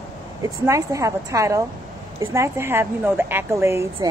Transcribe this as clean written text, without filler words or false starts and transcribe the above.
It's nice to have a title. It's nice to have, you know, the accolades.